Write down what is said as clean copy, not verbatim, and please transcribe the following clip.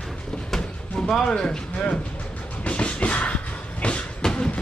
Move out of there, yeah.